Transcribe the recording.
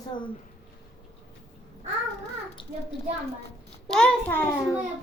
Aa, yapacağım ben. Evet. Başıma.